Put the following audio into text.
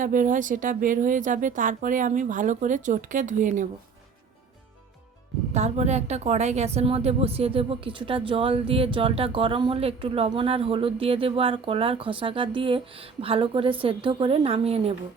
বের হয় সেটা বের হয়ে যাবে। তারপরে আমি ভালো করে চটকে ধুয়ে নেব। তারপরে একটা কড়াই গ্যাসের মধ্যে বসিয়ে দেব। কিছুটা জল দিয়ে জলটা গরম হলে একটু লবণ আর হলুদ দিয়ে দেবো, আর কলার খোসাটা দিয়ে ভালো করে সেদ্ধ করে নামিয়ে নেব।